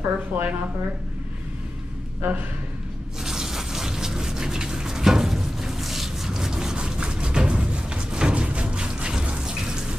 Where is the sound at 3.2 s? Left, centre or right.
Centre.